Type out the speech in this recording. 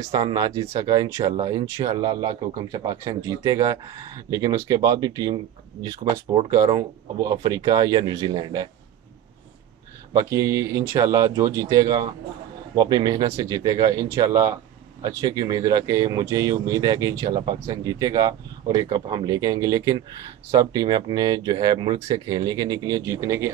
पाकिस्तान ना जीत सका। इंशाअल्लाह इंशाअल्लाह अल्लाह के हुक्म से पाकिस्तान जीतेगा। लेकिन उसके बाद भी टीम जिसको मैं सपोर्ट कर रहा हूँ वो अफ्रीका या न्यूजीलैंड है। बाकी इंशाअल्लाह जो जीतेगा वो अपनी मेहनत से जीतेगा। इंशाअल्लाह अच्छे की उम्मीद रखे। मुझे ये उम्मीद है कि इंशाअल्लाह पाकिस्तान जीतेगा और एक कप हम लेके आएंगे। लेकिन सब टीमें अपने जो है मुल्क से खेलने के निकली, जीतने की।